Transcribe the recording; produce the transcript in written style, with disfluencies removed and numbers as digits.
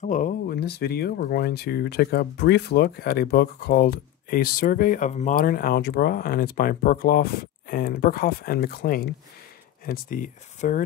Hello, in this video we're going to take a brief look at a book called A Survey of Modern Algebra, and it's by Birkhoff and MacLane, and it's the third